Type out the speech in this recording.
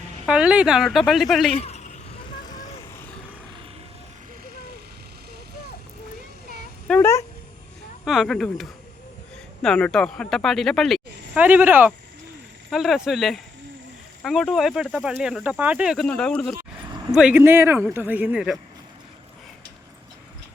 പള്ളി ഇതാണ് കേട്ടോ, പള്ളി പള്ളി. എവിടെ? ആ കണ്ടു കണ്ടു. ഇതാണ് കേട്ടോ അട്ടപ്പാടിയിലെ പള്ളി. ഹരിപുരോ നല്ല രസമില്ലേ? അങ്ങോട്ട് പോയപ്പോൾ എടുത്ത പള്ളിയാണ് കേട്ടോ. പാട്ട് കേൾക്കുന്നുണ്ടോ? അതുകൊണ്ട് നിർത്തും. വൈകുന്നേരമാണ് കേട്ടോ, വൈകുന്നേരം.